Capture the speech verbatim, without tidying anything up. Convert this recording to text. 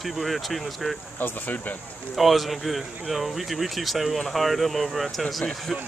People here treating us great. How's the food been? Oh, it's been good. You know, we keep, we keep saying we want to hire them over at Tennessee.